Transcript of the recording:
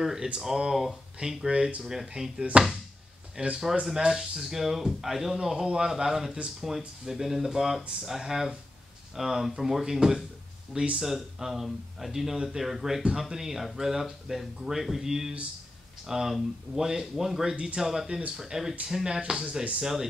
It's all paint grade, so we're going to paint this. And as far as the mattresses go, I don't know a whole lot about them at this point. They've been in the box. I have, from working with Leesa, I do know that they're a great company. I've read up. They have great reviews. One great detail about them is for every 10 mattresses they sell, they